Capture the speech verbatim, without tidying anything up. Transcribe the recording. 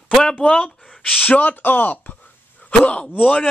Plant Blob, shut up! Huh, what?